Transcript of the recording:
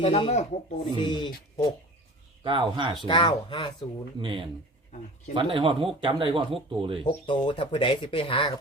ใส่น้ำเด้อหกตัวนี่ 46 950 950 แม่น เขียน ฝันได้ฮอดหกจำได้ฮอดหกตัวเลย หกโตถ้าผู้ใดสิไปหากับ